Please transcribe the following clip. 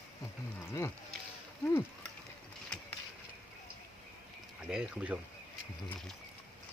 มาเด้อคุณผู้ชม